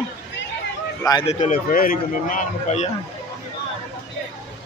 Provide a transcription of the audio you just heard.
La gente del teleférico, mi hermano, para allá.